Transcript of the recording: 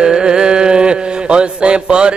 उस।